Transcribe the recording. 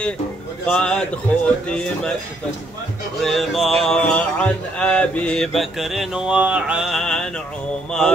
قد ختمت رضا عن أبي بكر وعن عمر.